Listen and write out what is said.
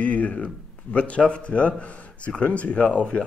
Energiewirtschaft. Ja. Sie können sich ja auf Ihr